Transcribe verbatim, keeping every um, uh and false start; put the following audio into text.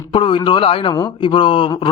ఇప్పుడు ఇన్ని రోజులు ఆగినాము. ఇప్పుడు.